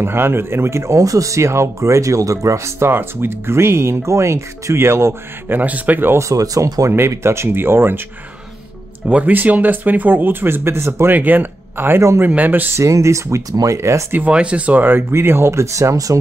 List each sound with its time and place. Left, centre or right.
0.0 s speech: right
5.6 s speech: right
6.1 s speech: right
7.1 s speech: right
9.0 s speech: right
11.1 s speech: right
12.7 s speech: right
13.5 s speech: right
13.7 s speech: right
14.1 s speech: centre; by 16.2 s right